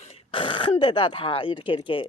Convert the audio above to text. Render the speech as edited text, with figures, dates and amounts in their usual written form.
큰 데다 다 이렇게.